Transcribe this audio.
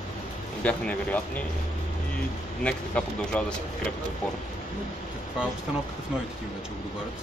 Бяха невероятни и нека така продължават да се подкрепят отбора. Каква е обстановката в новите тимове вече Лудогорец?